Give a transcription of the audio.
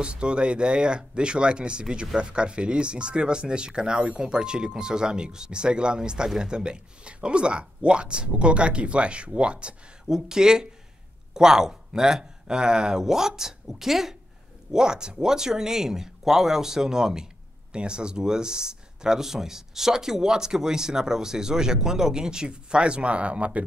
Gostou da ideia? Deixa o like nesse vídeo para ficar feliz, inscreva-se neste canal e compartilhe com seus amigos. Me segue lá no Instagram também. Vamos lá. What? Vou colocar aqui, flash, what? O que, qual, né? What? O que? What? What's your name? Qual é o seu nome? Tem essas duas traduções. Só que o what que eu vou ensinar para vocês hoje é quando alguém te faz uma pergunta.